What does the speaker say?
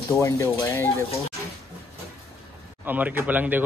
2 अंडे हो गए हैं, ये देखो। अमर के पलंग देखो।